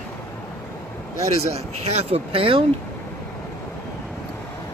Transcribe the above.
That is a half a pound.